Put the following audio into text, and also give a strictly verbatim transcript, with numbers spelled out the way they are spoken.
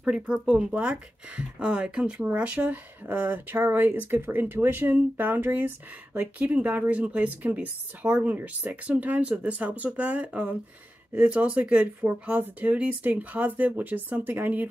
Pretty purple and black. Uh, it comes from Russia. Uh, Charoite is good for intuition, boundaries. Like, keeping boundaries in place can be hard when you're sick sometimes, so this helps with that. Um, it's also good for positivity, staying positive, which is something I need.